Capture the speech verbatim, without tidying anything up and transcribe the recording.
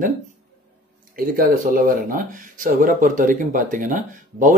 எதுக்காக சொல்ல வரேன்னா, ஸோ இவரை பொறுத்த வரைக்கும் பார்த்தீங்கன்னா பவுல்.